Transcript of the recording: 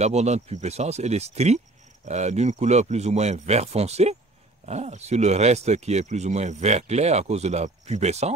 D'abondante pubescence et des stries d'une couleur plus ou moins vert foncé, hein, sur le reste qui est plus ou moins vert clair à cause de la pubescence.